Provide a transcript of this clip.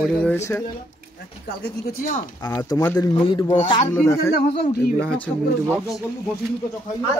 রয়েছে। আর তোমাদের মিট বক্সগুলো দেখাই, এগুলো হচ্ছে মিট বক্স।